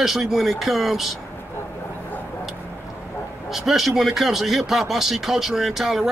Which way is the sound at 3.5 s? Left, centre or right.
Centre.